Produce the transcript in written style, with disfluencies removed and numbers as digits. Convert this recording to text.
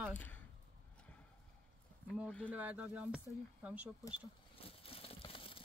مرغ جلو وردا بیام بستری. تامشو پشتو.